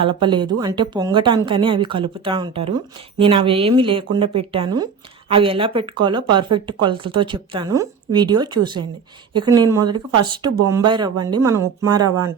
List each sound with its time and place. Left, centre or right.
0.0 s speech: centre